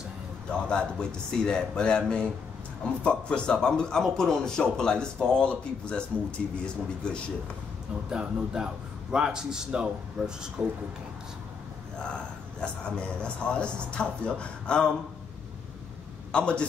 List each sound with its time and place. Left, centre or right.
0.7 s speech: centre
8.1 s a man's voice: centre
10.6 s speech: right
13.2 s speech: left
16.3 s a man's voice: left